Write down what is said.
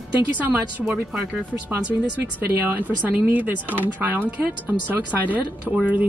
Thank you so much to Warby Parker for sponsoring this week's video and for sending me this home try-on kit. I'm so excited to order these.